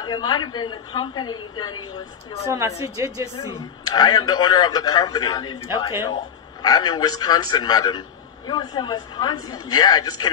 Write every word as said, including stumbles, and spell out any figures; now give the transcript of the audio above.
It might have been the company that he was dealing with. So na see J J C. I am the owner of the company. Okay. I'm in Wisconsin, madam. You was in Wisconsin. Yeah, I just came.